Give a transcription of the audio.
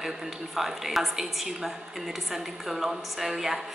Opened in 5 days. Has a tumour in the descending colon, so yeah.